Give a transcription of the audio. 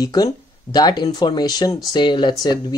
Beacon, that information, say let's say